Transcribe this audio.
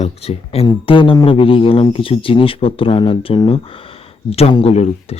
লাগছে। And then আমরা বেরিয়ে গেলাম কিছু জিনিসপত্র আনার জন্য জঙ্গলের উদ্দেশ্যে।